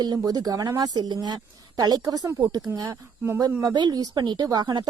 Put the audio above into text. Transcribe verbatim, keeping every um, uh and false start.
செல்லும் போது கவனமா செல்லுங்க. தலைக்கவசம் போட்டுக்குங்க. Mobile mobile use பண்ணிட்டு வாகனத்தை.